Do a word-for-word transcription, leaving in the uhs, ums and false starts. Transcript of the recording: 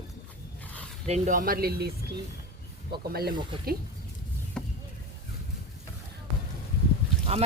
రెండు అమర్ లిల్లీస్కి, ఒక మల్లె మొక్కకి. అమర్.